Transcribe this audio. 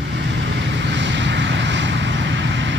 (no speech)